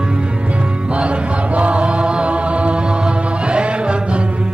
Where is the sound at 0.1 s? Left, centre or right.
Right.